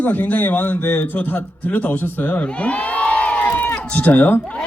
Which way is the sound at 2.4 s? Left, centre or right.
Centre.